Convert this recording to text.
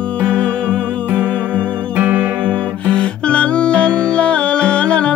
啦啦啦啦啦。